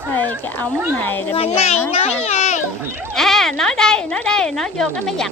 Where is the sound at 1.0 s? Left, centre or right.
Left.